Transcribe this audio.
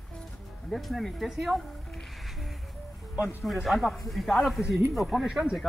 Und jetzt nehme ich das hier und tue das einfach, egal ob das hier hinten oder vorne ist, ganz egal.